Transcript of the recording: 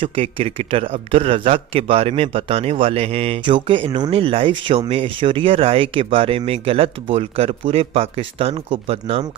चुके क्रिकेटर अब्दुल रज़ाक के बारे में बताने वाले हैं, जो कि इन्होंने लाइव शो में ऐश्वर्या राय के बारे में गलत बोलकर पूरे पाकिस्तान को बदनाम।